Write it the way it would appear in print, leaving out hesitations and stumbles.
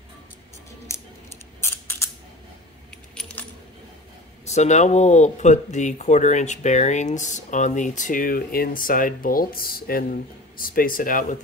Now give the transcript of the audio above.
So now we'll put the 1/4 inch bearings on the two inside bolts and space it out with